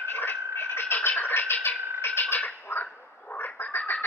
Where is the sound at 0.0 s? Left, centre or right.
Left.